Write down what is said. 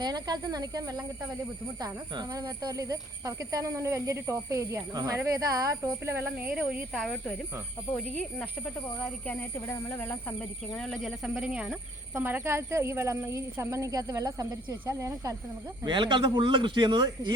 വേനൽക്കാലത്ത് നനയ്ക്കാൻ വെള്ളം കിട്ടാൻ വലിയ ബുദ്ധിമുട്ടാണ്. നമ്മൾ നേരത്തെ ഇത് പറക്കിത്താനം എന്ന് പറഞ്ഞ വലിയൊരു ടോപ്പ് ഏരിയ ആണ്. മഴ പെയ്താൽ ആ ടോപ്പിലെ വെള്ളം നേരെ ഒഴുകി താഴോട്ട് വരും. അപ്പോൾ ഒഴുകി നഷ്ടപ്പെട്ടു പോകാതിരിക്കാനായിട്ട് ഇവിടെ നമ്മൾ വെള്ളം സംഭരിക്കും. അങ്ങനെയുള്ള ജലസംഭരണിയാണ്. അപ്പോൾ മഴക്കാലത്ത് ഈ വെള്ളം ഈ സംഭരണിക്കകത്ത് വെള്ളം സംഭരിച്ച് വെച്ചാൽ വേനൽക്കാലത്ത് നമുക്ക് വേനൽക്കാലത്ത് ഫുള്ള് കൃഷി ചെയ്യുന്നത് ഈ